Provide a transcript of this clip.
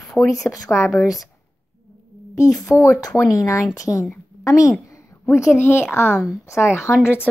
40 subscribers before 2019. I mean, we can hit, 100